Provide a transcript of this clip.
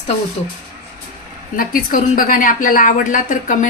होतो. नक्कीच करून बघा आणि आपल्याला आवडला तर कमेंट.